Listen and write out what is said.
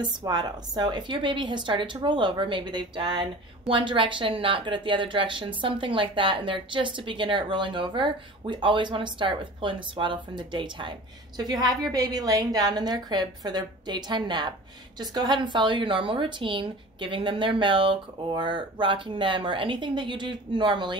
Swaddle. So if your baby has started to roll over, maybe they've done one direction, not good at the other direction, something like that, and they're just a beginner at rolling over, we always want to start with pulling the swaddle from the daytime. So if you have your baby laying down in their crib for their daytime nap, just go ahead and follow your normal routine, giving them their milk or rocking them or anything that you do normally.